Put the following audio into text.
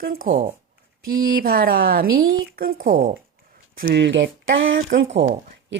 끊고, 비바람이 끊고, 불겠다 끊고.